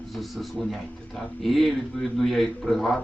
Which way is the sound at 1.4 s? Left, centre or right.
Centre.